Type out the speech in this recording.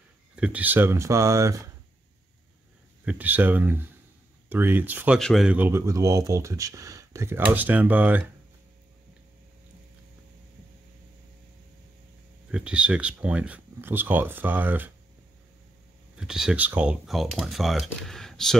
57.5, 57.3. It's fluctuating a little bit with the wall voltage. Take it out of standby. 56 point, let's call it 5. 56, call it 0.5. So